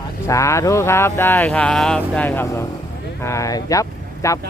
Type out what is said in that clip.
สาธุครับได้ครับได้ครับ ยับจับ